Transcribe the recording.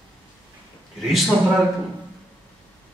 Jer je islam pravi put.